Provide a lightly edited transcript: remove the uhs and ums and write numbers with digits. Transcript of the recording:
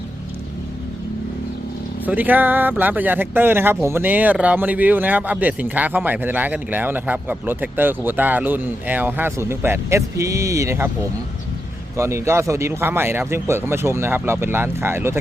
สวัสดีครับร้านประหยัดแท็กเตอร์นะครับผมวันนี้เรามารีวิวนะครับอัปเดตสินค้าเข้าใหม่ภายในร้านกันอีกแล้วนะครับกับรถแท็กเตอร์คูโบต้ารุ่น L5018 SP นะครับผม ก่อนอื่นก็สวัสดีลูกค้าใหม่นะครับซึ่งเปิดเข้ามาชมนะครับเราเป็นร้านขายรถแท็ก